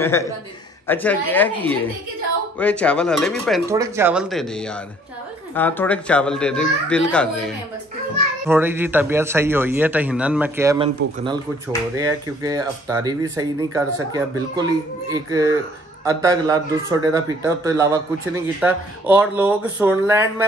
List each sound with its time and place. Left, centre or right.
0.8 s speech: centre
3.6 s speech: centre
12.0 s speech: centre